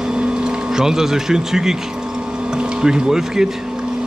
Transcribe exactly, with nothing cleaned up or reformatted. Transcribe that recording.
Schauen Sie, dass er schön zügig durch den Wolf geht.